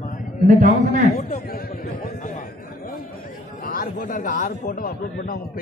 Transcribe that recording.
இந்த தாமசனே. 6 போட்டோ இருக்கு. 6 photo upload பண்ணா அவங்க.